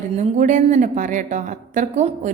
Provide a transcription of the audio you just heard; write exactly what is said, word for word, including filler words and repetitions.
മരുന്നും കൂടെയെന്ന് തന്നെ പറയാട്ടോ. അത്രക്കും.